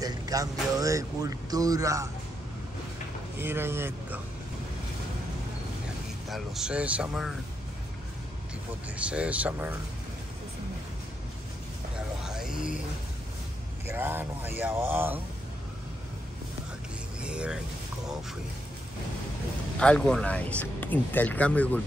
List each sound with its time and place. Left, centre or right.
0.0 s speech: centre
3.3 s speech: centre
6.2 s speech: centre
8.9 s speech: centre
12.2 s music: centre
13.8 s speech: centre
17.2 s speech: centre
19.8 s speech: centre